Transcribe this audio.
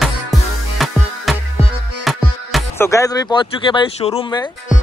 तो गाइस अभी पहुंच चुके हैं भाई शोरूम में।